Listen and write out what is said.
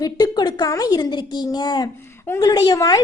விட்டு கொடுக்காம இருந்திருக்கீங்க. உங்களுடைய